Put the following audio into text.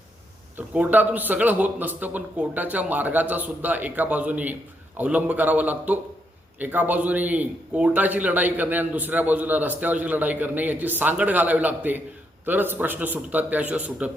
तर कोर्टातून सगळं होत नसतं, पण कोर्टाच्या मार्गाचा सुद्धा एका बाजूने अवलंब करावा लागतो. एका बाजूने कोर्टाची लढाई करणे आणि दुसऱ्या बाजूला रस्त्यावरची लढाई करणे याची सांगड घालावी लागते, तरच प्रश्न सुटतात, त्याशिवाय सुटत.